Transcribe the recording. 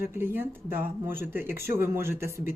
Клієнт, да, можете, якщо ви можете собі.